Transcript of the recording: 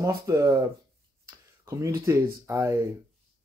Of the communities I